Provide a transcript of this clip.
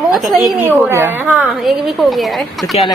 अच्छा, सही नहीं हो रहा है। हाँ, एक वीक हो गया है। तो क्या?